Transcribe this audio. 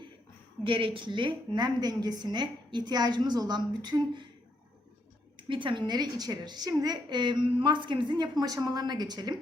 Gerekli nem dengesine ihtiyacımız olan bütün vitaminleri içerir. Şimdi maskemizin yapım aşamalarına geçelim.